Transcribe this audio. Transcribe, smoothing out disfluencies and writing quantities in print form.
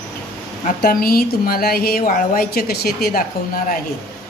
आता मी तुम्हाला हे वाळवायचे कसे ते दाखवणार आहे.